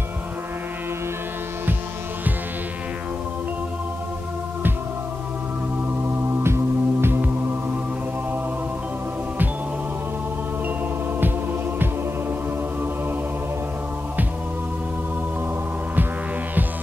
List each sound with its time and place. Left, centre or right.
6.4 s music: right